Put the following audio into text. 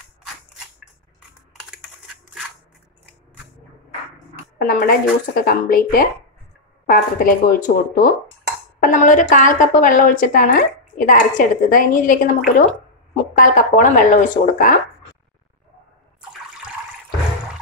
അപ്പം നമ്മുടെ ജ്യൂസൊക്കെ കംപ്ലീറ്റ് പാത്രത്തിലേക്ക് ഒഴിച്ചു കൊടുത്തു. അപ്പം നമ്മളൊരു 1/4 കപ്പ് വെള്ളം ഒഴിച്ചിട്ടാണ് ഇത് അരച്ചെടുത്തത്. ഇനി ഇതിലേക്ക് നമുക്കൊരു 3/4 കപ്പോളം വെള്ളം ഒഴിച്ചു കൊടുക്കാം.